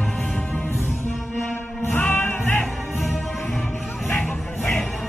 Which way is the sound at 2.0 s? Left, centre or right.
Left.